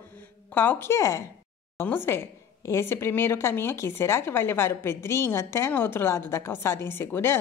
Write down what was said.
Qual que é? Vamos ver. Esse primeiro caminho aqui, será que vai levar o Pedrinho até no outro lado da calçada em segurança?